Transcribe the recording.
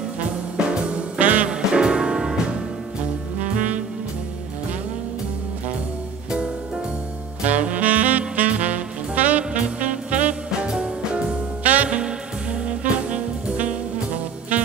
(no speech)